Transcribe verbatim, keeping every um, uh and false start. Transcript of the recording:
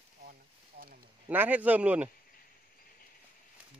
Nát hết rơm luôn này.